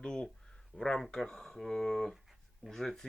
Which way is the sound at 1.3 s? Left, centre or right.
Centre.